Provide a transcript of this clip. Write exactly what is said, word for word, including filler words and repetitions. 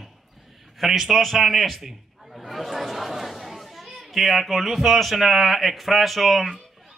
Χριστός Ανέστη. Και ακολούθως να εκφράσω.